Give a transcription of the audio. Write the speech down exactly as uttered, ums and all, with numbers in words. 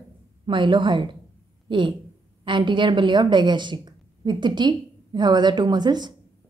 Mylohyoid. A. Anterior belly of digastric. With T, you have other two muscles.